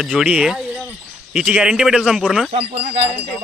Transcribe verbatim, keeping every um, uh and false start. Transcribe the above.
जोडी आहे, हिची गॅरंटी भेटेल संपूर्ण? संपूर्ण गॅरंटी.